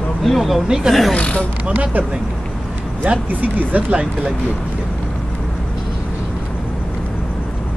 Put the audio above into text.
नहीं होगा, वो नहीं करेंगे, वो मना कर देंगे। यार किसी की इज्जत लाइन पे लगी होती है।